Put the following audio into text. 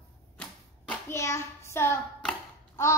Yeah, so.